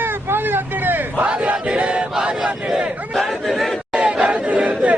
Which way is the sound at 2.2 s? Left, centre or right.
Right.